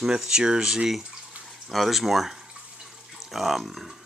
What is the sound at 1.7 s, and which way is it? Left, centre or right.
Speech, centre.